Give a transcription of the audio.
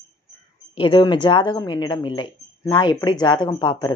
எதுவுமே ஜாதகம் என்னிடம் இல்லை. நான் எப்படி ஜாதகம் பார்ப்பது?